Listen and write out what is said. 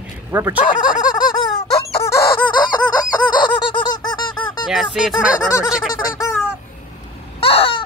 Rubber chicken friend. Yeah, see, it's my rubber chicken friend.